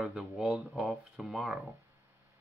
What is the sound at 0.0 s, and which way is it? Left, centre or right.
Speech, centre.